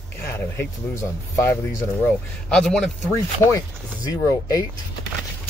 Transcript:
God, I hate to lose on 5 of these in a row. Odds of 1 in 3.08.